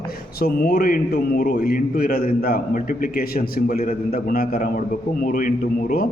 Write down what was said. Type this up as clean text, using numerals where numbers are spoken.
So 3 into 3, ಇಲ್ಲಿ into ಇರೋದ್ರಿಂದ, multiplication symbol ಇರೋದ್ರಿಂದ ಗುಣಾಕಾರ ಮಾಡಬೇಕು. 3 ಇಂಟು 3.